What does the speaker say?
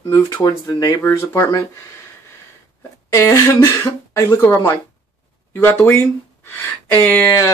move towards the neighbor's apartment. And I look over, I'm like, you got the weed? And